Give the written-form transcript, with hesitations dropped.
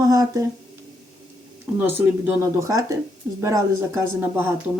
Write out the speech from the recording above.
Вносили бідона до хати, збирали закази набагато.